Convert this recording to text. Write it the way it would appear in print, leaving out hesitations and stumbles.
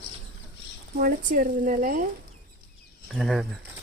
முளைச்சி வர்றதுனால.